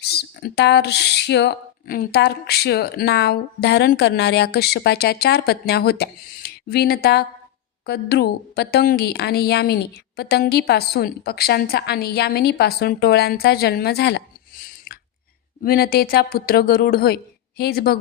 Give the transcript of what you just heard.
तार्क्ष्य नाव धारण करणाऱ्या कश्यपाच्या चार पत्न्या होत्या. विनता, कद्रू, पतंगी आणि यामिनी. पतंगीपासून पक्ष्यांचा आणि यामिनीपासून टोळांचा जन्म झाला. विनतेचा पुत्र गरुड होय. हेच.